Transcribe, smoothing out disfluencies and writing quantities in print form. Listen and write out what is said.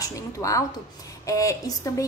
Nem muito alto, isso também.